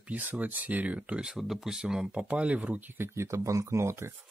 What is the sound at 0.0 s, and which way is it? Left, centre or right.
Speech, right.